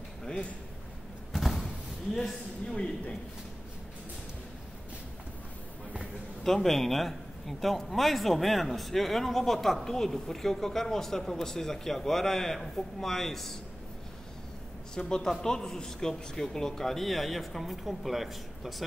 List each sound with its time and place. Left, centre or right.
0.3 s speech: left
1.3 s a sound: centre
2.6 s speech: centre
5.9 s a man's voice: centre
15.0 s a man's voice: centre